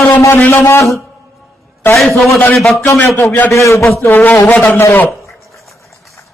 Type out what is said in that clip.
रोमा नीलमार ताई सोबत आम्ही भक्कम या ठिकाणी उपस्थित उभा टाकणार आहोत.